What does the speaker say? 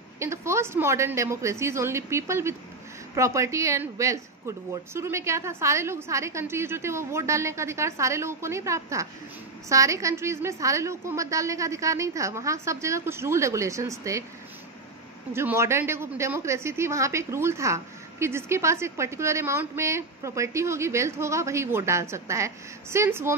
In the first modern democracies only people with property and wealth could vote. शुरू में क्या था, सारे लोग, सारे कंट्रीज जो थे वो वोट डालने का अधिकार सारे लोगों को नहीं प्राप्त था। सारे कंट्रीज में सारे लोगों को मत डालने का अधिकार नहीं था। वहाँ सब जगह कुछ रूल रेगुलेशंस थे। जो मॉडर्न डेमोक्रेसी थी वहाँ पे एक रूल था कि जिसके पास एक पर्टिकुलर अमाउंट में प्रॉपर्टी होगी, वेल्थ होगा, वही वोट डाल सकता है। सिंस।